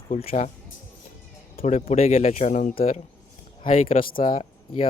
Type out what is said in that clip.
स्कूलच्या थोडे पुढे गेल्याच्या नंतर हा एक रस्ता या.